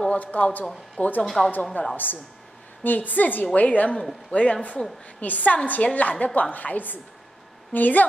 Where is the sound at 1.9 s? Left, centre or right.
Left.